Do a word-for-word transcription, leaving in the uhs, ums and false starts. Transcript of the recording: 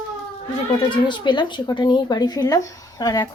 যে কটা জিনিস পেলাম সে কটা নিয়েই বাড়ি ফিরলাম। আর এখন।